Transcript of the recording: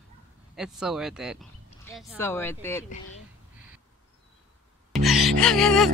It's so worth it. So worth it. Look at this.